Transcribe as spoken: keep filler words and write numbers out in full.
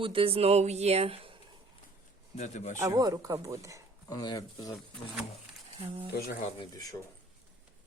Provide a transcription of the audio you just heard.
Буде знов є. Де ти бачиш? А во рука буде. А ну я за- візьму. Тоже гарний пішов.